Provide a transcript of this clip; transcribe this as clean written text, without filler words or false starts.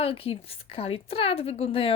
Walki w skali Trat wyglądają.